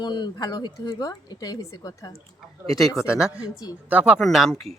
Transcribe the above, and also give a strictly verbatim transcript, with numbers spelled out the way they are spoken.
মন ভালো হইতে হইব, এটাই হয়েছে কথা। এটাই কথা না? হ্যাঁ, জি। তো আপু, আপনার নাম কি?